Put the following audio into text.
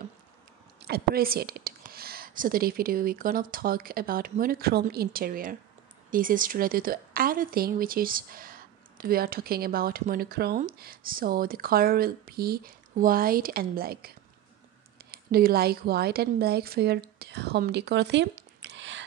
Appreciate it. So today video we're gonna talk about monochrome interior. This is related to anything which is we are talking about monochrome. So the color will be white and black. Do you like white and black for your home decor theme?